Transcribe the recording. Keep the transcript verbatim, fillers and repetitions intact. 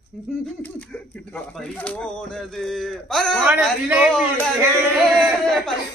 பறிபோனது. போன ஜிலேபி. பறிபோனது.